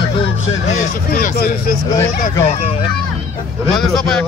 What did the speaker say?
Koło przednie lekko. Ale zobacz, jak